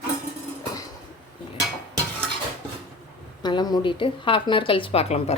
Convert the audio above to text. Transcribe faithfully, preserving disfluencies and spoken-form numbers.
நல்லா மூடிட்டு half an hour கழித்து பார்க்கலாம் பாருங்கள்.